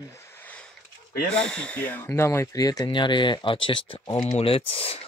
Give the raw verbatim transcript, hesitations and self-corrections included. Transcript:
Că era și cheia. Da, măi, prieteni, are acest omuleț.